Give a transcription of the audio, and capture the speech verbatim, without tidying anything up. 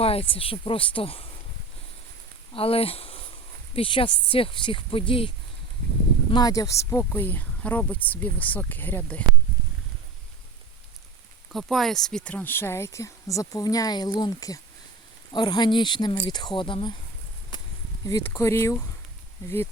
Що просто. Але під час цих всіх подій Надя в спокої робить собі високі гряди. Копає собі траншейки, заповняє лунки органічними відходами від корів, від